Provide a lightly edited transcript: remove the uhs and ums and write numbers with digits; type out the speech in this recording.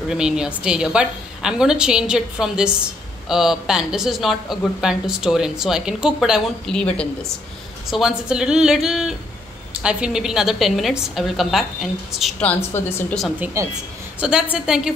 Remain here, stay here. But I'm going to change it from this pan. This is not a good pan to store in. So I can cook, but I won't leave it in this. So once it's a little, I feel maybe another 10 minutes, I will come back and transfer this into something else. So that's it. Thank you.